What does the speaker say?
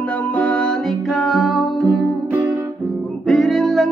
Naman ikaw, kundi rin lang.